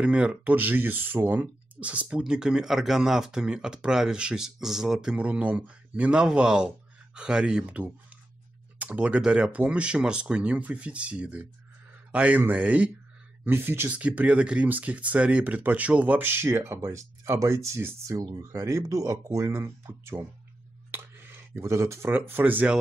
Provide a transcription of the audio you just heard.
Например, тот же Ясон со спутниками-аргонавтами, отправившись за золотым руном, миновал Харибду благодаря помощи морской нимфы Фетиды. А Эней, мифический предок римских царей, предпочел вообще обойти Сциллу и Харибду окольным путем. И вот этот